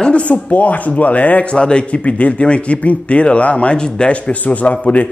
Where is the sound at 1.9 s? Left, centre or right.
Left.